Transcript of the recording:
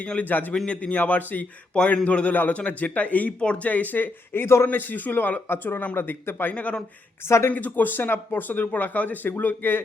Judgement নিয়ে তিনি আবার সেই পয়েন্ট ধরে ধরে আলোচনা, যেটা এই পর্যায়ে এসে এই ধরনের শিশুসুলভ আচরণ আমরা দেখতে পাই না। কারণ সার্টেন কিছু কোশ্চেন পর্ষদের উপর রাখা হয়েছে, সেগুলোকে।